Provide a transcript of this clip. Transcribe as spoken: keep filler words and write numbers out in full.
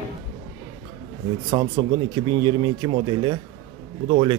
Evet, Samsung'un iki bin yirmi iki modeli. Bu da O L E D.